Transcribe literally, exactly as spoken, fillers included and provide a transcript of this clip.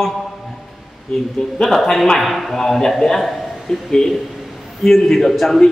Nhìn rất là thanh mảnh và đẹp đẽ, thiết kế yên thì được trang bị.